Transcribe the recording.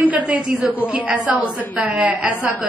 करते हैं चीजों को कि ऐसा हो सकता है, ऐसा।